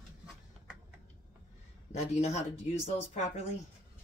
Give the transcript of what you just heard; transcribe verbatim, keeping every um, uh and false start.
Now, do you know how to use those properly?